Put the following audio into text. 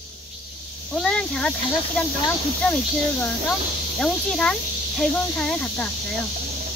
오늘은 제가 5시간 동안 9.2km를 걸어서 영취산, 백운산에 갔다 왔어요.